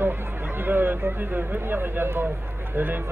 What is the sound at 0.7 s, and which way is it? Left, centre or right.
Speech, right.